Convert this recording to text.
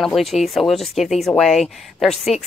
Blue cheese, so we'll just give these away. They're 6.